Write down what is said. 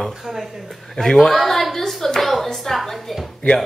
If you want. Go like this for go and stop like that. Yeah.